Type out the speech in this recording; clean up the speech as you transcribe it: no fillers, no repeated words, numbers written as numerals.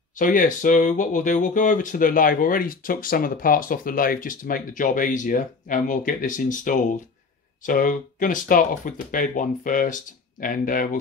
So yeah, so what we'll do, we'll go over to the lathe. Already took some of the parts off the lathe just to make the job easier, and we'll get this installed. So going to start off with the bed one first, and we'll